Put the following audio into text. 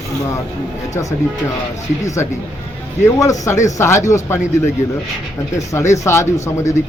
याच्यासाठी, शेतीसाठी केवळ 6.5 दिवस पाणी दिलं गेलं आणि ते 6.5 दिवसामध्ये देखील.